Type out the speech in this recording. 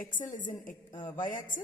XL is in y-axis.